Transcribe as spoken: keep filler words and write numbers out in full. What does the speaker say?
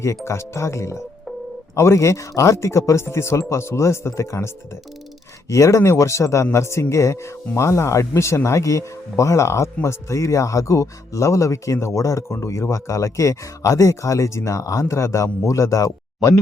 ಕಷ್ಟ ಆಗಲಿಲ್ಲ. ಅವರಿಗೆ ಆರ್ಥಿಕ ಪರಿಸ್ಥಿತಿ ಸ್ವಲ್ಪ ಸುಧಾರಿಸಿದಂತೆ ಕಾಣಿಸ್ತಿದೆ. ಎರಡನೇ ವರ್ಷದ ನರ್ಸಿಂಗ್ಗೆ ಮಾಲಾ ಅಡ್ಮಿಷನ್ ಆಗಿ ಬಹಳ ಆತ್ಮಸ್ಥೈರ್ಯ ಹಾಗೂ ಲವಲವಿಕೆಯಿಂದ ಓಡಾಡಿಕೊಂಡು ಇರುವ ಕಾಲಕ್ಕೆ ಅದೇ ಕಾಲೇಜಿನ ಆಂಧ್ರದ ಮೂಲದ.